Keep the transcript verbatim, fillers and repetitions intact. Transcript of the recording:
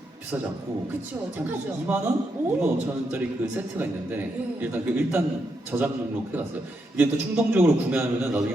비싸지 않고 그쵸, 착하죠. 이만 원? 오. 이만 오천 원짜리 그 세트가 있는데 예. 일단 그 일단 저장 목록 해놨어요. 이게 또 충동적으로 구매하면은 나중에.